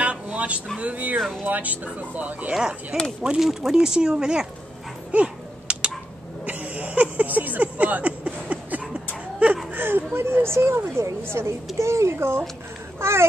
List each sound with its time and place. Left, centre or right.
0.0 s vehicle: right
0.7 s speech: right
2.5 s speech: centre
5.1 s a sound: right
9.8 s a sound: right
11.8 s speech: right